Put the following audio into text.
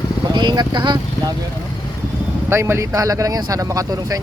Mag-iingat ka ha. Vlogger, ano? Tay, maliit na halaga lang yan. Sana makatulong sa inyo.